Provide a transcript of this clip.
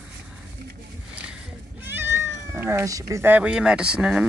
I know, I should be there with your medicine in a minute.